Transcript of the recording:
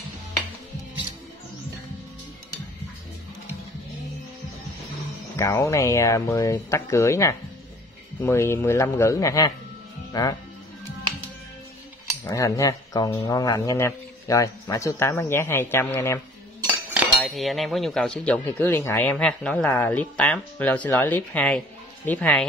Cẩu này 10 tắc rưỡi nè, 10 15 rưỡi nè ha. Đó. Ngoại hình ha, còn ngon lành nha anh em. Rồi, mã số 8 bán giá 200 nha anh em. Rồi thì anh em có nhu cầu sử dụng thì cứ liên hệ em ha, nói là clip 8, xin lỗi clip 2, clip 2.